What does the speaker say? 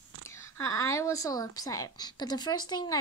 I was so upset, but the first thing I